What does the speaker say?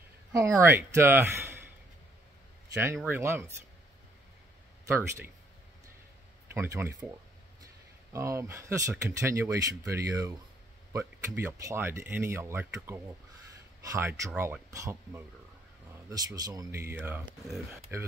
All right, January 11th, Thursday, 2024. This is a continuation video, but it can be applied to any electrical hydraulic pump motor. This was on the, it